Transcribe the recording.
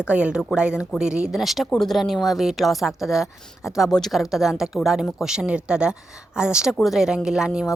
ಎಲ್ಲರೂ ಕೂಡ ಇದನ್ನು ಕುಡೀರಿ. ಇದನ್ನಷ್ಟೇ ಕುಡಿದ್ರೆ ನೀವು ವೆಯ್ಟ್ ಲಾಸ್ ಆಗ್ತದೆ ಅಥವಾ ಬೊಜ್ಜು ಕರಗ್ತದೆ ಅಂತ ಕೂಡ ನಿಮಗೆ ಕ್ವಶನ್ ಇರ್ತದೆ. ಅದಷ್ಟೇ ಕುಡಿದ್ರೆ ಇರಂಗಿಲ್ಲ. ನೀವು.